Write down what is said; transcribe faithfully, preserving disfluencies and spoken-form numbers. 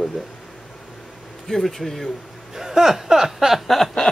With it? Give it to you.